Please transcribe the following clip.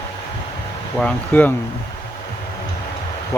วางเครื่อง